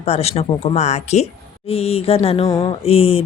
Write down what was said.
ಅರಿಶಿನ ಕುಂಕುಮ ಹಾಕಿ ಈಗ ನಾನು ಈ.